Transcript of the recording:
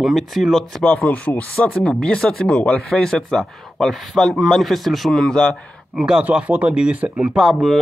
Bon, met ti lòt ti pafon sou ou, santi bon, byen santi bon, w al fè resèt sa, w al manifeste l sou moun sa, m garanti w afè w tande resèt moun pa bon.